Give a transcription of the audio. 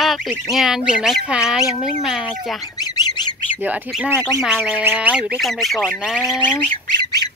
ติดงานอยู่นะคะ ยังไม่มาจ้ะ เดี๋ยวอาทิตย์หน้าก็มาแล้ว อยู่ด้วยกันไปก่อนนะ